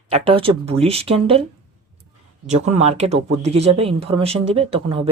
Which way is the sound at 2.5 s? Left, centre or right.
Centre.